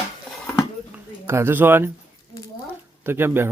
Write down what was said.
ખાધું સોવાની? તો કેમ બેઠો?